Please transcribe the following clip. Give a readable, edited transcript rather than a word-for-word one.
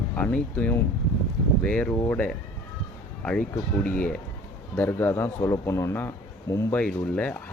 அனைத்தையும் வேரோட அழிக்கக்கூடிய தர்கா தான் சொல்ல போனோம்னா மும்பையில் உள்ள.